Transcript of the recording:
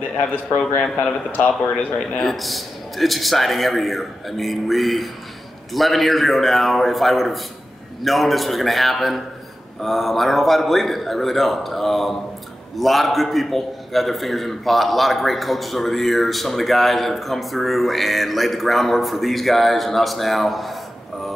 Have this program kind of at the top where it is right now? It's exciting every year. I mean, 11 years ago now, if I would have known this was going to happen, I don't know if I'd have believed it. I really don't. A lot of good people have had their fingers in the pot. A lot of great coaches over the years. Some of the guys that have come through and laid the groundwork for these guys and us now.